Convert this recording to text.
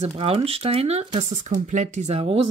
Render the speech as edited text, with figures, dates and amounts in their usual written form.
Diese braunen Steine, das ist komplett dieser Rosen.